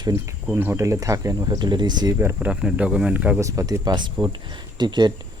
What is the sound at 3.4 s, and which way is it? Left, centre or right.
Speech, right.